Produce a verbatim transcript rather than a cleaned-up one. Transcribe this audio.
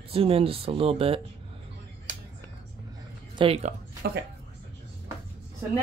Zoom in just a little bit. There you go. Okay. So now.